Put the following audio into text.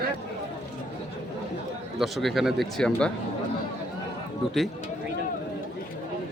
দর্শক, এখানে দেখছি আমরা দুটি।